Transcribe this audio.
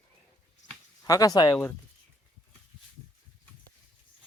हा कसा आहे वरती?